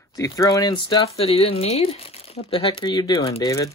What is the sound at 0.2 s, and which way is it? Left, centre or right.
Speech, centre.